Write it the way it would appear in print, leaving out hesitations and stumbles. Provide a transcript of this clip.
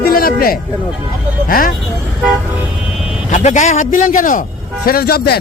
দিলেন আপনি? হ্যাঁ, আপনি গায়ে হাত দিলেন কেন? সেটার জবাব দেন।